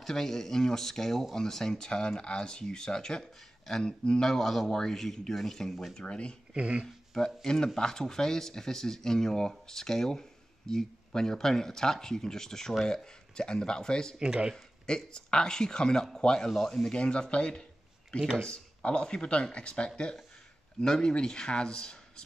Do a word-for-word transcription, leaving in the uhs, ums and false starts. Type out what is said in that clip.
Activate it in your scale on the same turn as you search it, and no other warriors you can do anything with, really. Mm-hmm. But in the battle phase, if this is in your scale, you when your opponent attacks, you can just destroy it to end the battle phase. Okay. It's actually coming up quite a lot in the games I've played because okay. a lot of people don't expect it. Nobody really has